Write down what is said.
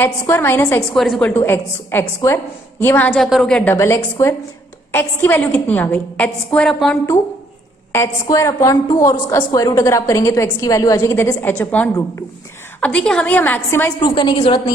H square minus x square is equal to x square, ये वहां जाकर हो गया double x square. तो एक्स की वैल्यू कितनी आ गई, h square upon 2, h square upon 2 और उसका स्क्वायर रूट अगर आप करेंगे तो एक्स की वैल्यू आ जाएगी that is h upon root 2। अब देखिए हमें यह मैक्सिमाइज प्रूव करने की जरूरत नहीं।